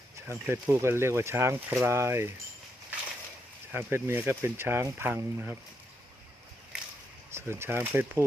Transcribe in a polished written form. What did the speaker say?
ช้างเพศผู้ก็เรียกว่าช้างพราย ช้างเพศเมียก็เป็นช้างพังนะครับ ส่วนช้างเพศผู้